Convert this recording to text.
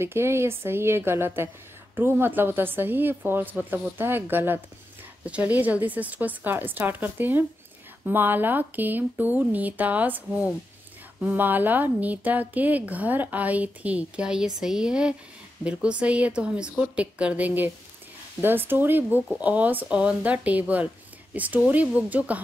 लिखे हैं ये सही है गलत है। ट्रू मतलब होता है सही, फॉल्स मतलब होता है गलत। तो चलिए जल्दी से इसको स्टार्ट करते हैं। Mala came to Neeta's home. Mala Neeta के घर आई थी। क्या ये सही है? बिल्कुल सही है, तो हम इसको टिक कर देंगे। The story book was on the table. Story book जो कहाँ